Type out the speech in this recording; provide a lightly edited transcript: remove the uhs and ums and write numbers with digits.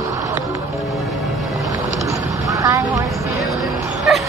Hi, horsey.